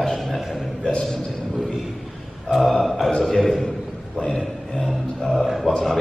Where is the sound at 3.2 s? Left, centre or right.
Centre.